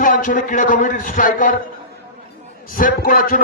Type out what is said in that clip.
আঞ্চলিক ক্রীড়া কমিটির স্ট্রাইকার সেভ করার জন্য।